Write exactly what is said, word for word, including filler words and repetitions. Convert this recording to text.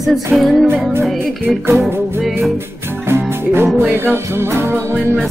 Can make it go away. You'll wake up tomorrow and